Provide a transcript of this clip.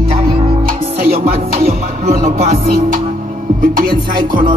Say your bad, run up and see. Me brains high corner.